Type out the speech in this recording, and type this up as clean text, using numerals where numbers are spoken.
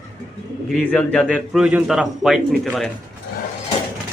Grizzle যাদের প্রয়োজন তারা হোয়াইট নিতে পারেন।